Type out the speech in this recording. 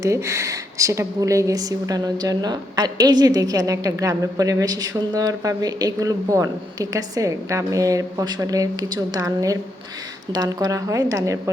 সেটা ভুলে গেছি উঠানোর জন্য। আর এই যে দেখেন একটা গ্রামের পরিবেশে সুন্দরভাবে এগুলো বন, ঠিক আছে, গ্রামের ফসলের কিছু দান করা হয়, দানের পরে।